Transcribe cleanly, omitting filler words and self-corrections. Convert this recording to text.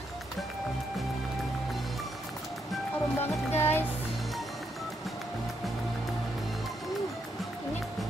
Harum banget guys. Ini.